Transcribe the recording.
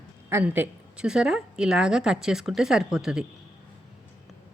అంతే. చూసారా, ఇలాగా కట్ చేసుకుంటే సరిపోతుంది.